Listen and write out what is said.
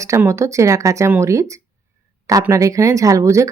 মতো চেরা কাঁচা মরিচ। তা আপনার এখানে ঝাল বুঝে।